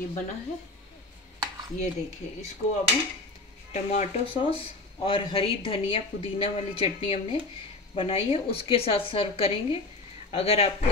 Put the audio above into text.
ये बना है, ये देखिए। इसको अब हम टमाटो सॉस और हरी धनिया पुदीना वाली चटनी हमने बनाई है उसके साथ सर्व करेंगे। अगर आपको।